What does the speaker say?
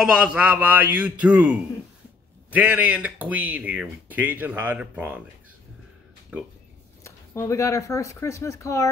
Comment ça va, YouTube? Danny and the Queen here with Cajun Hydroponics. Go. Well, we got our first Christmas card.